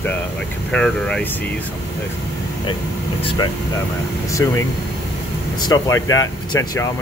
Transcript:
Like comparator ICs, I'm assuming, and stuff like that, potentiometer.